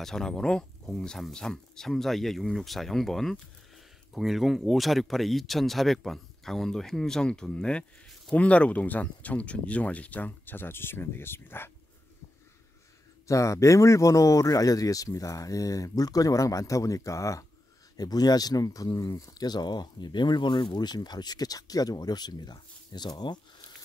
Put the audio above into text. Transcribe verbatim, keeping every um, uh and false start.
전화번호 공삼삼 삼사이 육육사영 번, 공일공 오사육팔 이천사백 번, 강원도 횡성 둔내 봄나루 부동산 청춘 이종환 실장 찾아주시면 되겠습니다. 자, 매물 번호를 알려드리겠습니다. 예, 물건이 워낙 많다 보니까 예, 문의하시는 분께서 매물 번호를 모르시면 바로 쉽게 찾기가 좀 어렵습니다. 그래서